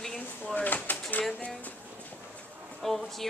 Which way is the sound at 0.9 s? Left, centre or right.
Left.